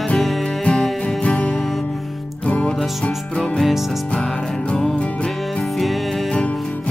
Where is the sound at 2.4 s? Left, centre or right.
Left.